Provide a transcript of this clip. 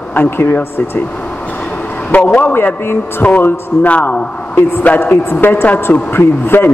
and curiosity. But what we are being told now is that it's better to prevent.